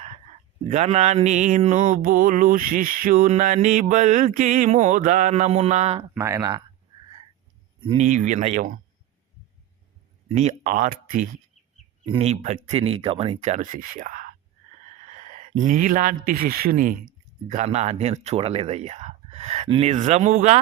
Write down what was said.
గణ నీను బోలు శిష్యునని బల్కి మోదానమున. నాయన, నీ వినయం, నీ ఆర్తి, నీ భక్తిని గమనించాను శిష్య. నీలాంటి శిష్యుని గణ నేను చూడలేదయ్యా. నిజముగా.